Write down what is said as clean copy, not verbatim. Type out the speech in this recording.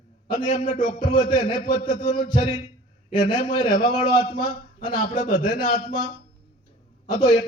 અને એમને ડોક્ટર હોય તો એને પાંચ તત્વનું જ શરીર, એને મોય રહેવા વાળો આત્મા, અને આપણે બધાને આત્મા. આ તો એક.